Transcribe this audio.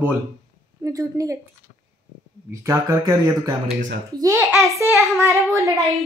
बोल। मैं झूठ नहीं कहती। क्या कर क्या रही है तू कैमरे के साथ? ये ऐसे हमारा वो लड़ाई।